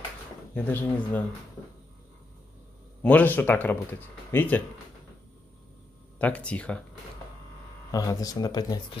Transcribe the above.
Я даже не знаю. Можешь вот так работать? Видите? Так тихо. Ага, значит, надо поднять.